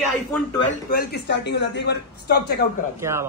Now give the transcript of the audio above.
IPhone 12 की starting हो जाती है, एक बार स्टॉक चेकआउट करा दीजिए। क्या।